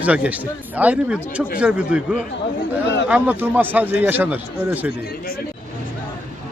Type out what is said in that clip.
Güzel geçti. Ayrı bir, çok güzel bir duygu. Anlatılmaz, sadece yaşanır. Öyle söyleyeyim.